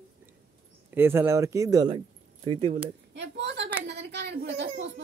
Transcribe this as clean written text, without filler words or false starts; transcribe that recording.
এ শালা আবার কি দেওয়া লাগে তুই তো বলে। এ পোসার পাই না কানের ঘুরে।